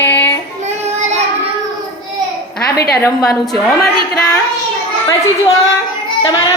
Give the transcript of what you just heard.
હા બેટા, રમવાનું છે હો મારા દીકરા. પછી જુઓ તમારા.